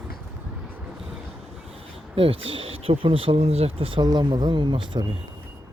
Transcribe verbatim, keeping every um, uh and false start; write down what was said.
Evet, topunu sallanacak da sallanmadan olmaz tabii.